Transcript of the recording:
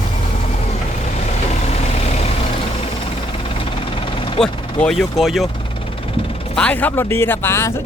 โอ้ยโกยอยู่โกยอยู่ ไปครับรถดีนะป๋าสุด